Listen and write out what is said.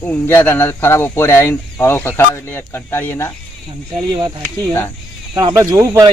ઊંઘ્યા હતા ને ખરાબ બપોરે આવીને અળો ખખડાવે એટલે યાર કંટાળીએ ના. કંટાળી વાત સાચી હે. પણ આપણે જોવું પડે.